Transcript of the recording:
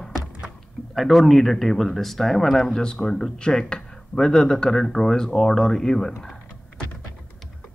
I don't need a table this time, and I'm just going to check whether the current row is odd or even.